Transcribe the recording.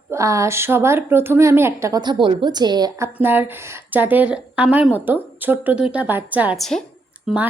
সবার প্রথমে আমি একটা কথা বলবো যে আপনার যাদের আমার মতো ছোট্ট দুইটা বাচ্চা আছে, মা।